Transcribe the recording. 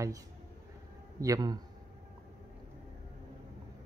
Zoom.